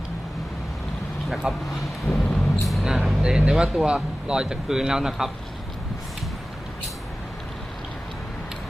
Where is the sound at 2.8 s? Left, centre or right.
Centre.